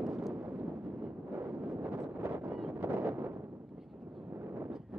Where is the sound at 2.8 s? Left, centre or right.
Right.